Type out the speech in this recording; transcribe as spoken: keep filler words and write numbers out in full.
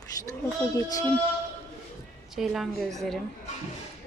Şu tarafa geçeyim. Ceylan gözlerim.